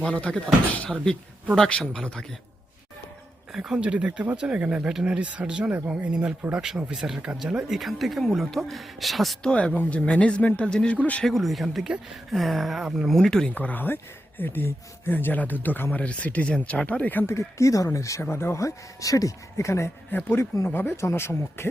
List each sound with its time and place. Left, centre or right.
0.0 s speech: centre
1.5 s speech: centre
3.5 s speech: centre
9.5 s speech: centre
11.3 s speech: centre
13.1 s speech: centre
17.2 s speech: left
20.1 s speech: left